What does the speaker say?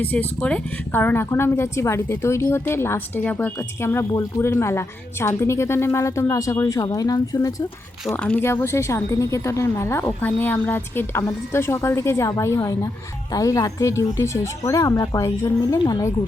শেষ করে, কারণ এখন আমি যাচ্ছি বাড়িতে তৈরি হতে। লাস্টে যাবো আজকে আমরা বোলপুরের মেলা, শান্তিনিকেতনের মেলা। তোমরা আশা করি সবাই নাম শুনেছো। তো আমি যাবো সেই শান্তিনিকেতনের মেলা। ওখানে আমরা আজকে, আমাদের তো সকাল দিকে যাওয়াই হয় না, তাই রাত্রে ডিউটি শেষ করে আমরা কয়েকজন মিলে মেলায় ঘুরতে।